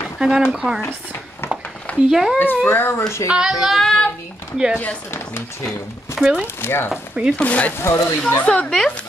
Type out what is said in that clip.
I got him Cars. Yay! Is Ferrero Rocher your favorite candy? Yes. Yes, it is. Me too. Really? Yeah. Well, you told me that. I totally never. So this